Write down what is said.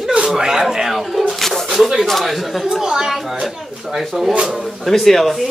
He knows who I am now. It looks like it's not ice. It's ice or water. Let me see, Ella.